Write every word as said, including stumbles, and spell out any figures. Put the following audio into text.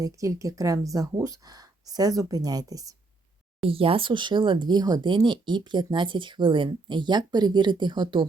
Як тільки крем загус, все, зупиняйтесь. Я сушила дві години і п'ятнадцять хвилин. Як перевірити готовність?